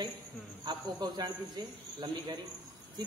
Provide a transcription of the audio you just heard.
आप ओ का उच्चारण कीजिए, लंबी गहरी।